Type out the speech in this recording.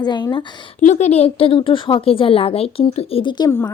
যায় না, লোকেরই একটা দুটো শখে যা লাগাই। কিন্তু এদিকে।